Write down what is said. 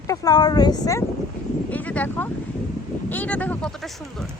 একটা ফ্লাওয়ার রয়েছে, এই যে দেখো, এইটা দেখো কতটা সুন্দর।